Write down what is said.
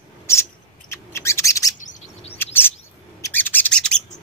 (no speech)